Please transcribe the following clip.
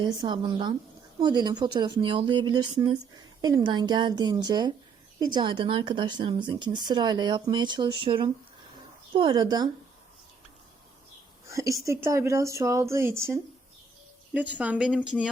Hesabından modelin fotoğrafını yollayabilirsiniz. Elimden geldiğince rica eden arkadaşlarımızınkini sırayla yapmaya çalışıyorum. Bu arada istekler biraz çoğaldığı için lütfen benimkini